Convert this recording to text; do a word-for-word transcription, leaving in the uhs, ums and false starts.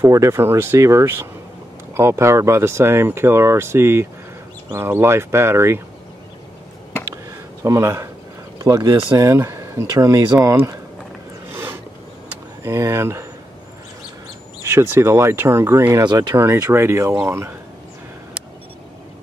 Four different receivers, all powered by the same Killer R C uh, Life battery. So I'm gonna plug this in and turn these on, and should see the light turn green as I turn each radio on.